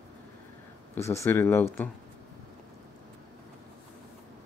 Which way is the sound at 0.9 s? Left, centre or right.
Centre.